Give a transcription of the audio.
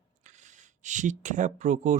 শিক্ষা।